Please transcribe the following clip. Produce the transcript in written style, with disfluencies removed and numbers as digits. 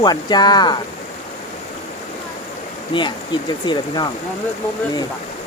วนจ้า เนี่ย กินจังซี่แหละพี่น้อง นี่